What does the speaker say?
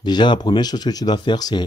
Déjà, la première chose que tu dois faire, c'est